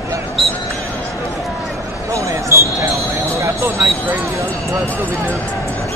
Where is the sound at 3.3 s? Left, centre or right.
Right.